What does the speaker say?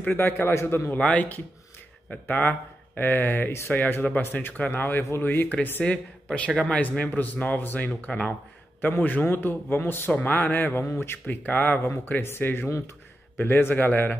Dá aquela ajuda no like, tá? Isso aí ajuda bastante o canal a evoluir, crescer, para chegar mais membros novos aí no canal. Tamo junto, vamos somar, né? Vamos multiplicar, vamos crescer junto. Beleza, galera?